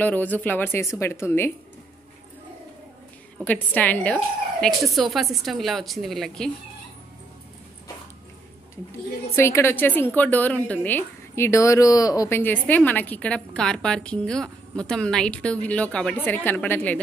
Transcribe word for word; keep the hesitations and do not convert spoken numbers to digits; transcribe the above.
రోజు ఫ్లవర్స్ వేస్తూ పెడుతుంది. ఒకటి stand. Next sofa system ఇలా వచ్చింది వీళ్ళకి. సో ఇక్కడ వచ్చేసి ఇంకో డోర్ ఉంటుంది. ఈ డోర్ ఓపెన్ చేస్తే మనకి ఇక్కడ కార్ పార్కింగ్ మొత్తం నైట్ లో కాబట్టి సరిగ్గా కనపడట్లేదు.